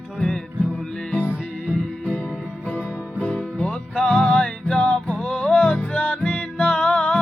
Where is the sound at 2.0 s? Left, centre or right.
Left.